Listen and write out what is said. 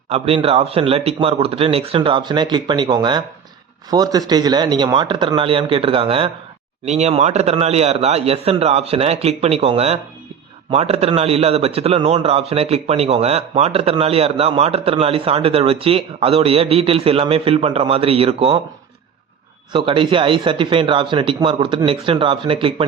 அப்படின்ற ஆப்ஷனில் tick mark கொடுத்துட்டு நெக்ஸ்ட்ன்ற ஆப்ஷனை கிளிக் பண்ணிக்கோங்க. ஃபோர்த்து ஸ்டேஜில் நீங்கள் மாற்றுத்திறனாளியான்னு கேட்டிருக்காங்க. நீங்கள் மாற்றுத்திறனாளியாக இருந்தால் எஸ்ன்ற ஆப்ஷனை கிளிக் பண்ணிக்கோங்க. மாற்றுத்திறனாளி இல்லாத பட்சத்தில் நோன்ற ஆப்ஷனை கிளிக் பண்ணிக்கோங்க. மாற்றுத்திறனாளியாக இருந்தால் மாற்றுத்திறனாளி சான்றிதழ் வச்சு அதோடைய டீட்டெயில்ஸ் எல்லாமே ஃபில் பண்ணுற மாதிரி இருக்கும். ஸோ கடைசியாக ஐ சர்டிஃபைன்ற ஆப்ஷனை டிக் மார்க் கொடுத்துட்டு நெக்ஸ்ட்ன்ற ஆப்ஷனை கிளிக் பண்ணி.